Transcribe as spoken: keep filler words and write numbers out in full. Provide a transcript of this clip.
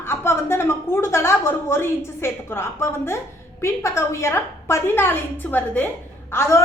அப்போ வந்து நம்ம கூடுதலாக ஒரு ஒரு இன்ச்சு சேர்த்துக்கிறோம். அப்போ வந்து பின்பக்க உயரம் பதினாலு இன்ச்சு வருது. அதோட.